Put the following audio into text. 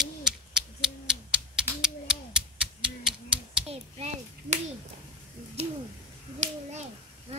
June, July, August, April, May, June, July.